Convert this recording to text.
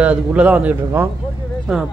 அதுக்குள்ளே தான் வந்துக்கிட்டு இருக்கோம்.